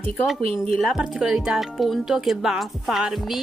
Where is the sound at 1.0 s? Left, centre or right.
Centre.